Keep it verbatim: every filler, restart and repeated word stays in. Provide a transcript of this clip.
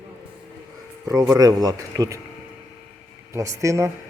Проварив, Влад. Тут пластина.